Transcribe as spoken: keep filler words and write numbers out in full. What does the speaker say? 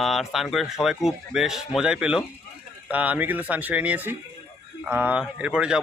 আর স্নান করে সবাই খুব বেশ মজাই পেলো। তা আমি কিন্তু স্নান সেরে নিয়েছি। আর এরপরে যাব।